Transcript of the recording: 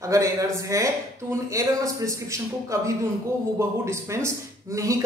अगर एरर्स है तो उन एररस प्रिस्क्रिप्शन को कभी भी उनको हूबहू डिस्पेंस नहीं।